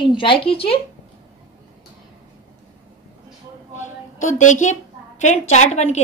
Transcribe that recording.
Enjoy कीजिए। तो देखिए फ्रेंड, चाट बन के।